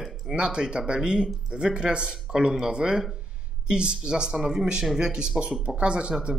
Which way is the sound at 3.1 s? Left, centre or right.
Right.